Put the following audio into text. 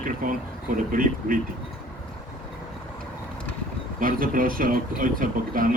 Microphone for a brief greeting. Bardzo proszę ojca Bogdana.